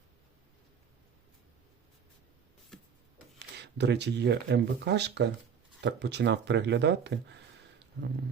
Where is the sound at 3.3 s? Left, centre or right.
Right.